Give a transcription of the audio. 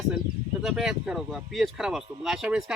असेल त्याचा pH खराब असतो. मग अशा वेळेस काय?